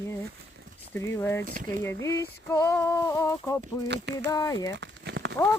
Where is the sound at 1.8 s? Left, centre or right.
Centre.